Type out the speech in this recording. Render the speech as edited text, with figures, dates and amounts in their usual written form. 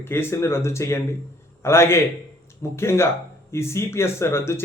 కేసుల్ని రద్దు చేయండి. అలాగే ముఖ్యంగా ఈ సిపిఎస్ రద్దు.